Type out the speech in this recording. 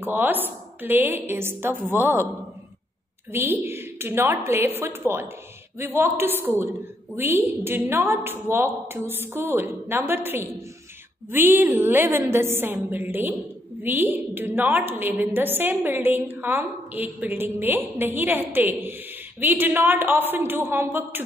Because play is the verb. We do not play football. We walk to school. We do not walk to school. Number 3. We live in the same building. We do not live in the same building. हम एक building में नहीं रहते। We do not often do homework.